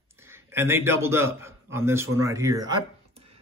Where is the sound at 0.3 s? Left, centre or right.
Centre.